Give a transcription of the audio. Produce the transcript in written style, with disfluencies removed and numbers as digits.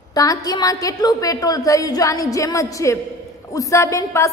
ટાંકીમાં કેટલું પેટ્રોલ થયું? જો આની જેમ જ છે. ઉષાબેન પાસે.